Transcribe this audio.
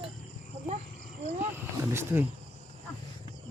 Huwag na. Yun na. Tamis to eh.